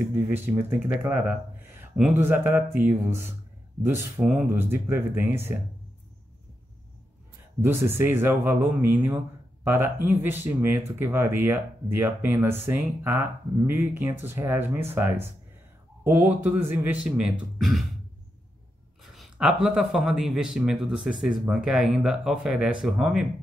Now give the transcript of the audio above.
De investimento tem que declarar. Um dos atrativos dos fundos de previdência do C6 é o valor mínimo para investimento, que varia de apenas 100 a R$ 1.500 mensais. Outros investimentos. A plataforma de investimento do C6 Bank ainda oferece o Home